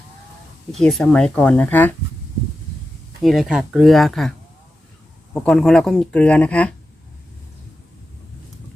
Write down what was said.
วิธีสมัยก่อนนะคะ นี่เลยค่ะ เกลือค่ะ อุปกรณ์ของเราก็มีเกลือนะคะ